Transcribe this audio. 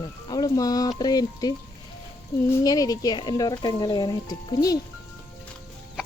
അവൾ മാത്രമേ എനിക്ക് ഇങ്ങനെ ഇരിക്കുക എന്റെ ഉറക്കം കളയാനായിട്ട്. കുഞ്ഞി.